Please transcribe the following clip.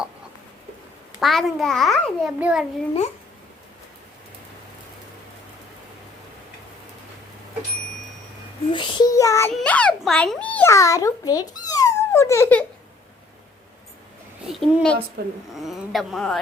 பாருங்க, இது எப்படி வருதுன்னு. ருசியான பணியாரம் ரெடி ஆகுது. இன்னைக்கு இந்த மாதிரி.